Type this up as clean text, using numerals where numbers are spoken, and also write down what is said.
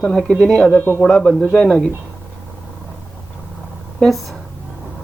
ಹಾಕಿದ್ದೀನಿ, ಅದಕ್ಕೂ ಕೂಡ ಬಂದು ಜಾಯ್ನ್ ಆಗಿ. ಎಸ್.